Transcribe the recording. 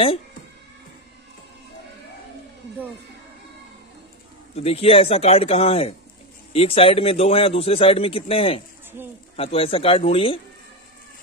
दो। तो देखिए ऐसा कार्ड कहाँ है? एक साइड में दो हैं, दूसरे साइड में कितने हैं? 6। हाँ, तो ऐसा कार्ड ढूंढिए।